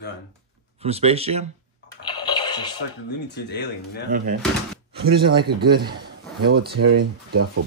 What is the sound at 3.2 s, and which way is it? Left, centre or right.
Speech, left.